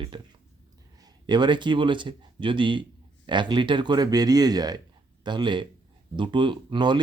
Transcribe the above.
Litre. এবারে কি বলেছে, যদি 1 লিটার করে বেরিয়ে যায় তাহলে দুটো নলই।